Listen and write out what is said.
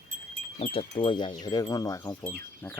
มันจะตัวใหญ่เรียกว่าหน่อยของผมนะครับ